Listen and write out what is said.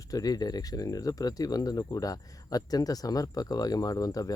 Study direction ಹಿಡಿದು ಪ್ರತಿ ಒಂದನ್ನು ಕೂಡ ಅತ್ಯಂತ ಸಮರ್ಪಕವಾಗಿ ಮಾಡುವಂಥ.